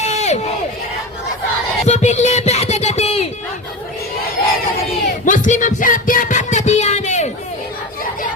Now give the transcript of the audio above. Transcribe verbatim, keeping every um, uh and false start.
Bill ഭേദഗതി. മുസ്ലിം വംശഹത്യാ പദ്ധതിയാണ്.